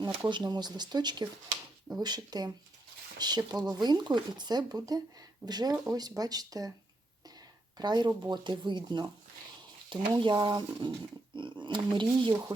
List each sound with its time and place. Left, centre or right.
0.3 s speech: right
7.8 s speech: right
9.9 s speech: right
11.3 s speech: right